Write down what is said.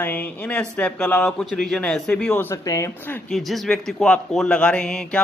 In step के अलावा कुछ रीजन ऐसे भी हो सकते हैं कि जिस व्यक्ति को आप कॉल लगा रहे हैं क्या।